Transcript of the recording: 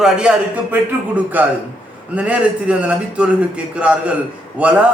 அடியாருக்கு பெற்றுக் கொடுக்காது. அந்த நேரத்தில் அந்த நபித்தோழர்கள் கேட்கிறார்கள், வலா